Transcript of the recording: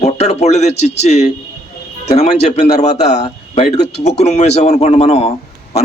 బుట్టడు పళ్ళు తెచ్చిచ్చి తినమని చెప్పిన తర్వాత బయటకు తుపుక్కును ఉమ్మేసామనుకోండి, మనం.